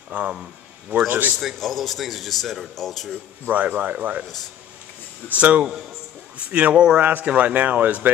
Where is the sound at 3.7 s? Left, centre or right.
Right.